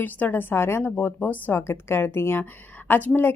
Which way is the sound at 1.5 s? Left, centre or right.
Left.